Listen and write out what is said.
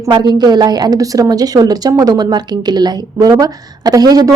Marking केलेलं आहे आणि दुसरं म्हणजे शोल्डरच्या मधोमध मार्किंग केलेलं आहे, बरोबर. आता हे जे दोन